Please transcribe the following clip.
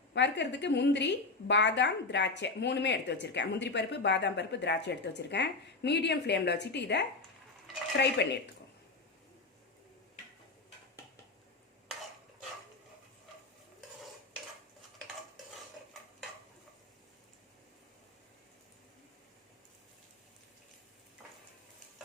வறுக்கிறதுக்கு முந்திரி, பாதாம், திராட்சை மூணுமே எடுத்து வச்சுருக்கேன். முந்திரி பருப்பு, பாதாம் பருப்பு, திராட்சை எடுத்து வச்சுருக்கேன். மீடியம் ஃப்ளேமில் வச்சுட்டு இதை ஃப்ரை பண்ணி எடுத்துக்கோங்க.